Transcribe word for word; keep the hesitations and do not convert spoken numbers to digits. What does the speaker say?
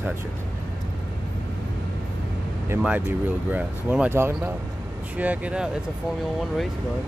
Touch it. It might be real grass. What am I talking about? Check it out. It's a Formula One race car.